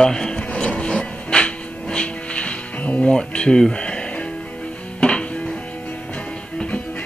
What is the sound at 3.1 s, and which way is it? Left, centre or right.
Speech, centre.